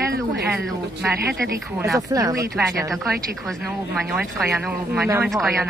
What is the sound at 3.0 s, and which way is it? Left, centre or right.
Speech, centre.